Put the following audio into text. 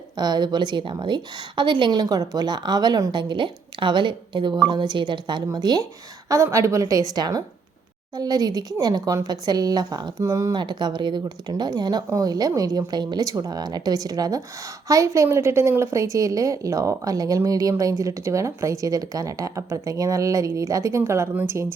ഇതുപോലെ ചെയ്താൽ മതി. അതില്ലെങ്കിലും കുഴപ്പമില്ല. അവലുണ്ടെങ്കിൽ അവൽ ഇതുപോലെ ഒന്ന് ചെയ്തെടുത്താലും മതിയേ. അതും അടിപൊളി ടേസ്റ്റാണ്. നല്ല രീതിക്ക് ഞാൻ കോൺഫ്ലെക്സ് എല്ലാ ഭാഗത്തും നന്നായിട്ട് കവർ ചെയ്ത് കൊടുത്തിട്ടുണ്ട്. ഞാൻ ഓയിൽ മീഡിയം ഫ്ലെയിമിൽ ചൂടാകാനായിട്ട് വെച്ചിട്ടുണ്ട്. അത് ഹൈ ഫ്ലെയിമിലിട്ടിട്ട് നിങ്ങൾ ഫ്രൈ ചെയ്യൽ, ലോ അല്ലെങ്കിൽ മീഡിയം റേഞ്ചിലിട്ടിട്ട് വേണം ഫ്രൈ ചെയ്തെടുക്കാനായിട്ട്. അപ്പോഴത്തേക്ക് നല്ല രീതിയിൽ അധികം കളറൊന്നും ചേഞ്ച്.